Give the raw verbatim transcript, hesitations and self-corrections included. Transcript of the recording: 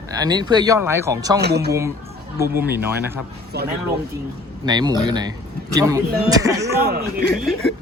อันนี้เพื่อยอดไลค์ของช่องบูมบูมบูมบูมหมีน้อยนะครับ แม่งลงจริง ไหนหมูอยู่ไหน กินหมู เลยกล้องอีกไอ้